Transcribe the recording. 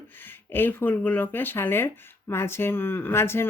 এই ফুলগুলোকে শালের মাঝে মাঝে।